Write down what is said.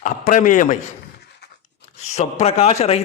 అప్రమేయమై స్వప్రకాశరహిత.